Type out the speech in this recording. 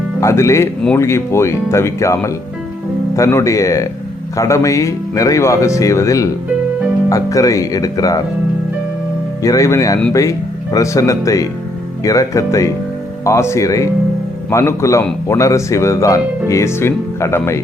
அதிலே மூழ்கி போய் தவிக்காமல் தன்னுடைய கடமையை நிறைவாக செய்வதில் அக்கறை எடுக்கிறார். இறைவனின் அன்பை, பிரசன்னத்தை, இரக்கத்தை, ஆசீரை மனுக்குலம் உணர செய்வதுதான் இயேசுவின் கடமை.